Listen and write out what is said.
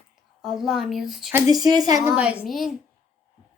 Allah'ım yazı çıktı. Hadi sıra sende Bayezid. Amin.